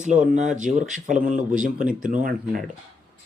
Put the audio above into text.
ఉన్న జీవవృక్ష ఫలములను భుజింపనిత్తును అంటున్నాడు.